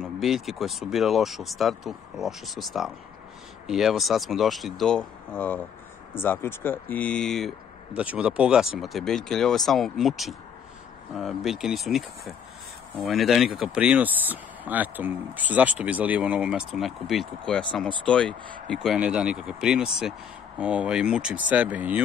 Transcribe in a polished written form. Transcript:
Biljke koje su bile loše u startu, loše su stalno. I evo sad smo došli do zaključka i da ćemo da pogasimo te biljke, jer ovo je samo mučenje. Biljke nisu nikakve, ne daju nikakav prinos. Eto, zašto bi zalivao na ovom mestu neku biljku koja samo stoji i koja ne da nikakve prinose? Mučim sebe i nju.